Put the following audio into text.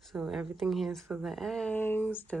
So everything here is for the eggs, the